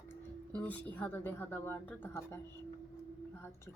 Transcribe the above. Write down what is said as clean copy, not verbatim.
İniş İHA'da DEHA'da vardır da haber. Rahatça.